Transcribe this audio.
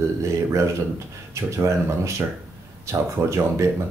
The resident Church of Ireland minister, a chap called John Bateman.